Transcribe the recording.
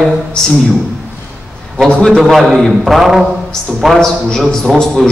Семью. Волхвы давали им право вступать уже в взрослую.